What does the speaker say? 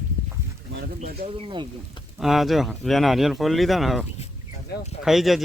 મારે તો બતાવતું નહીં. હા, જો બે નારિયેળ ફોલ લીધા ને, હવે ખાઈ જજે.